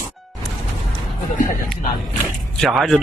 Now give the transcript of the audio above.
小孩子。